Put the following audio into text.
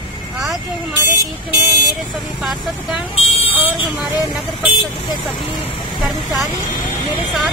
आज हमारे बीच में मेरे सभी पार्षदगण और हमारे नगर परिषद के सभी कर्मचारी मेरे साथ।